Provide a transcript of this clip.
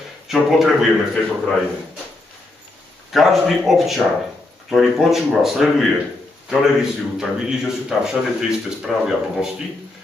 Čo potrebujeme v tejto krajine? Každý občan, ktorý počúva, sleduje televíziu, tak vidí, že sú tam všade tie isté správy a blbosti.